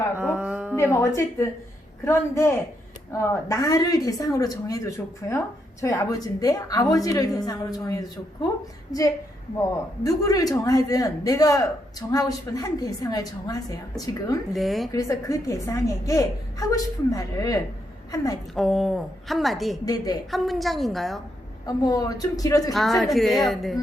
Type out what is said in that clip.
하고. 근데 뭐 어쨌든 그런데 나를 대상으로 정해도 좋고요. 저희 아버지인데 아버지를 대상으로 정해도 좋고 이제 뭐 누구를 정하든 내가 정하고 싶은 한 대상을 정하세요. 지금. 네. 그래서 그 대상에게 하고 싶은 말을 한마디. 한마디. 네네. 한 문장인가요? 뭐 좀 길어도 괜찮은데요. 그래, 네.